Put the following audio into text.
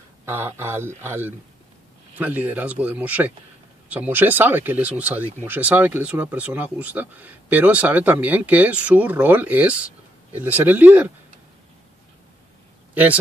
Al liderazgo de Moshe. O sea, Moshe sabe que él es un tzadik, Moshe sabe que él es una persona justa, pero sabe también que su rol es el de ser el líder.